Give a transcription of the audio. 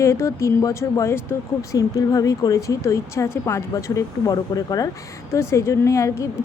যেহেতু 3 বছর বয়স, তো খুব সিম্পলভাবেই করেছি। তো ইচ্ছা আছে 5 বছরে একটু বড় করে করার, তো সেই জন্যই আর কি।